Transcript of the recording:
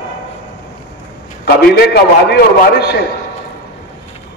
कबीले का वाली और वारिस है।